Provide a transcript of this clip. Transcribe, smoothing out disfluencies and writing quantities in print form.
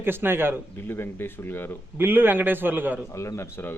కృష్ణయ్య గారు, బిల్లు వెంకటేశ్వర్లు గారు, బిల్లు వెంకటేశ్వర్లు గారు, అల్లు నరసరావు.